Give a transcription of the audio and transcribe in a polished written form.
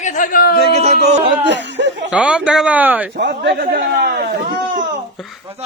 দেখে থাকো। সব দেখা যায়। সব দেখা যায়।